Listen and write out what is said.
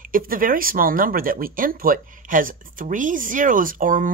If the very small number that we input has 3 zeros or